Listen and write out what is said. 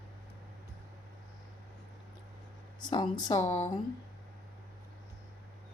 22